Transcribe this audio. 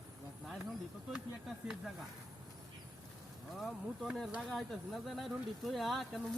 নাইরহন্ডি তো তুই কি একটা সেফ জায়গা। মুতনের জায়গা হইতাছে না যে নাইরহন্ডি তুই কেন।